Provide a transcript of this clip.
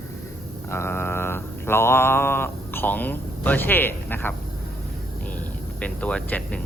ล้อของเปอร์เช่นะครับ นี่เป็นตัว